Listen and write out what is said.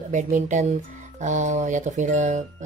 Badminton या तो फिर।